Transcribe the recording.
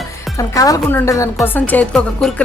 కానీ కదలకుండా ఉండేదానికోసం చేతికి ఒక కుర్కురే.